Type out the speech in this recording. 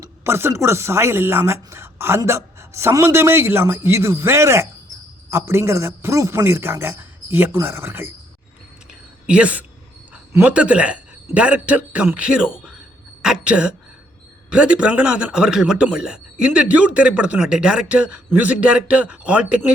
Percent கூட சாயல் இல்லாமல், அந்த சம்மந்தமே இல்லாமல் இது வேற அப்படிங்கிறத ப்ரூஃப் பண்ணியிருக்காங்க இயக்குனர் அவர்கள். எஸ், மொத்தத்தில் director cum hero actor Pradeep Ranganathan அவர்கள் மட்டுமல்ல, இந்த டியூட் திரைப்படத்தினுடைய director, music director, all.